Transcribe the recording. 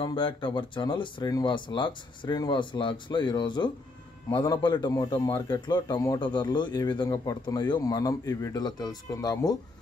Welcome back to our channel Srinivas vlogs. Srinivas లాక్స్లో ఈరోజు Madanapalle tomato మార్కెట్లో tomato ధరలు ఏ విధంగా పడుతున్నాయో మనం ఈ వీడియోలో తెలుసుకుందాము.